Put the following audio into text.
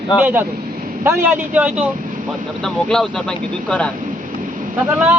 બે જાતો તાણી આલી હોય તો. બધા મોકલાવું સરપંચ, કીધું જ ખરા. સગનલાલ.